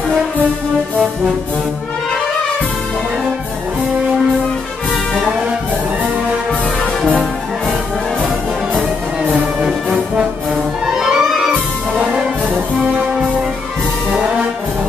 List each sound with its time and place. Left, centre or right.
9.6 s brass instrument: centre
11.0 s music: centre